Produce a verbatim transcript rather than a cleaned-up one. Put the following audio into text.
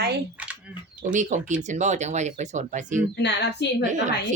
บ่มีของกินฉันบ่จังว่าอยากไปสอนปลาซิว ขนาดรับซีนเพิ่นก็ให้